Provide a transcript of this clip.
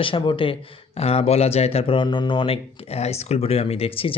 মাদ্রাসা বোর্ডে বলা যায়, তারপর অন্য অন্য অনেক স্কুল বোর্ডে আমি দেখছি।